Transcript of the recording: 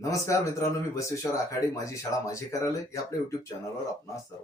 नमस्कार मित्रांनो, मी बसवेश्वर आखाडी, माझी शाळा माझे कार्यालय या आपल्या युट्यूब चॅनलवर आपणा सर्व.